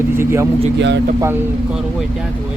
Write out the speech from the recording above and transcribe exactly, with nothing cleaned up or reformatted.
બધી જગ્યા, અમુક જગ્યા ટપાલ ઘર હોય ત્યાં જ હોય.